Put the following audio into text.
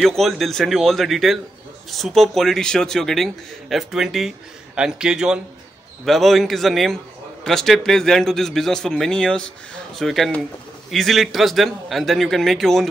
Video call, they'll send you all the detail. Superb quality shirts you're getting. F20 and Kjohn. Vaibhav Inc. is the name. Trusted place. They're into this business for many years, so you can easily trust them, and then you can make your own.